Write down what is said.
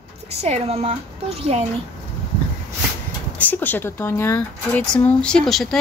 Δεν ξέρω, μαμά, πώς βγαίνει. Σήκωσε το, Τόνια, κορίτσι μου, σήκωσε το.